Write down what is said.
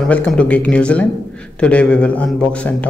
Welcome to Geek New Zealand. Today we will unbox and